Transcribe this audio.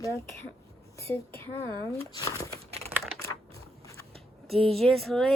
To camp. Did you sleep?